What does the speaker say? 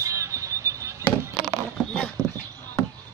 Ay, hala.